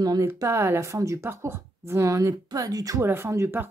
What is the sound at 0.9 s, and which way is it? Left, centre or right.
Speech, right.